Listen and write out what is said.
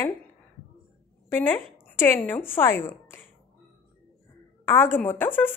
പിന്നെ 10ഉം 5ഉം, ആകെ മൊത്തം.